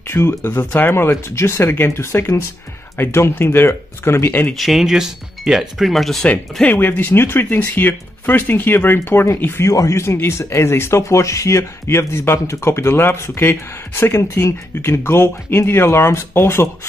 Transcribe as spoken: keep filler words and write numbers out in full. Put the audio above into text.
to the timer. Let's just set again to seconds. I don't think there's gonna be any changes. Yeah, it's pretty much the same. But hey, we have these new three things here. First thing here, very important, if you are using this as a stopwatch here, you have this button to copy the laps, okay? Second thing, you can go in the alarms, also